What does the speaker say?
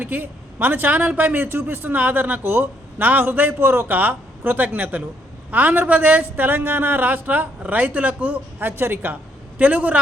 మన ఛానల్పై మీరు చూపిస్తున్న ఆదరణకు నా హృదయపూర్వక కృతజ్ఞతలు. ఆంధ్రప్రదేశ్, తెలంగాణ రాష్ట్ర రైతులకు హెచ్చరిక. తెలుగు.